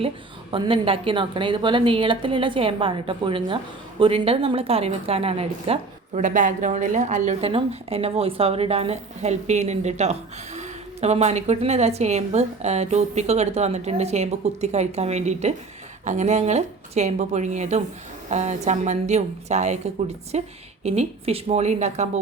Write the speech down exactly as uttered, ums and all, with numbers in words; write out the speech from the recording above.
ഒന്നുണ്ടാക്കി നോക്കണേ. ഇതുപോലെ നീളത്തിലുള്ള ചേമ്പാണ് കേട്ടോ പുഴുങ്ങുക. ഉരുണ്ടത് നമ്മൾ കറി വെക്കാനാണ് എടുക്കുക. ഇവിടെ ബാക്ക്ഗ്രൗണ്ടിൽ അല്ലുട്ടനും എന്നെ വോയിസ് ഓവർ ഇടാൻ ഹെൽപ്പ് ചെയ്യുന്നുണ്ട് കേട്ടോ. അപ്പോൾ മണിക്കുട്ടന് ഇതാ ചേമ്പ് ടൂത്ത് പിക്കൊക്കെ എടുത്ത് വന്നിട്ടുണ്ട് ചേമ്പ് കുത്തി കഴിക്കാൻ വേണ്ടിയിട്ട്. അങ്ങനെ ഞങ്ങൾ ചേമ്പ് പുഴുങ്ങിയതും ചമ്മന്തിയും ചായയൊക്കെ കുടിച്ച് ഇനി ഫിഷ് മോളി ഉണ്ടാക്കാൻ പോകും.